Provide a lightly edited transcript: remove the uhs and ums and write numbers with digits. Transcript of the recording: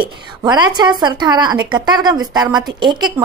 વરાછા, સરથાણા અને કતારગામ વિસ્તારમાંથી એક એક.